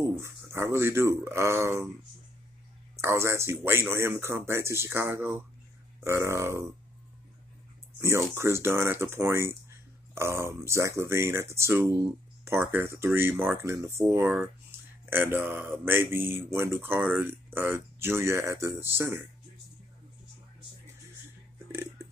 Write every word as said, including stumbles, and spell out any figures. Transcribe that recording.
I really do. Um, I was actually waiting on him to come back to Chicago. But, uh, you know, Kris Dunn at the point, um, Zach LaVine at the two, Parker at the three, Markkanen the four, and uh, maybe Wendell Carter uh, Junior at the center.